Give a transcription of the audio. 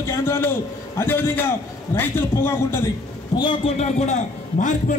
కేంద్రాలు, అదేవిధంగా రైతులు పొగాకు ఉంటుంది, పొగాకు కొంటారు కూడా మార్కెట్.